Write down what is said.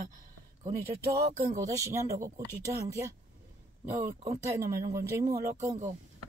Kuv nim rog rog kawg nkaus tab sis nyob nraud kuj tsis rog heev thiab. Nyob koob thaij no mas zoo nkaus ntsej muag loj kawg nkaus.